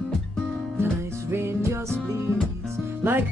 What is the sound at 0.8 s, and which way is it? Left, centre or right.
Music, right.